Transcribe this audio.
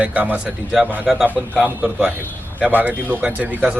कामासाठी ज्या भागात आपण काम करतो आहे त्या भागातील लोकांच्या विकासासाठी.